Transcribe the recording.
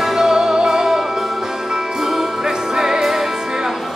Tu presencia.